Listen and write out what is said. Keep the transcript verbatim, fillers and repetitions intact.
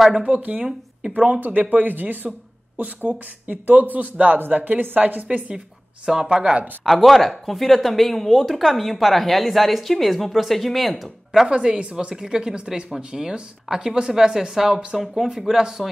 Aguarda um pouquinho e pronto, depois disso, os cookies e todos os dados daquele site específico são apagados. Agora, confira também um outro caminho para realizar este mesmo procedimento. Para fazer isso, você clica aqui nos três pontinhos. Aqui você vai acessar a opção Configurações.